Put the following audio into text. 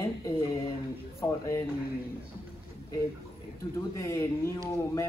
To do the new.